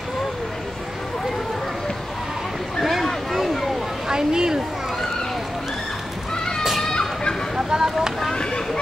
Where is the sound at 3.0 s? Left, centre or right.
Centre.